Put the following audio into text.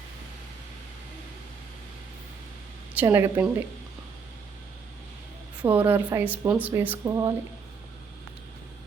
శనగపిండి 4 are 5 spoons వేసుకోవాలి.